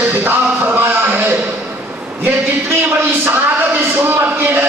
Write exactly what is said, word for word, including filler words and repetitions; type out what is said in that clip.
खिताब फरमाया है। ये कितनी बड़ी शहादत इस उम्मत की है।